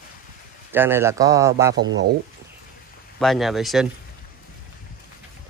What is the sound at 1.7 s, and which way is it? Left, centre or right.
Speech, right.